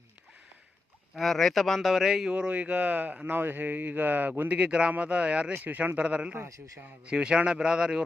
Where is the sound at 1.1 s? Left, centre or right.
Centre.